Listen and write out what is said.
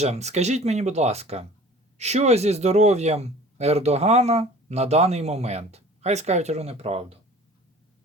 Скажіть мені, будь ласка, що зі здоров'ям Ердогана на даний момент? Хай скажуть руни правду.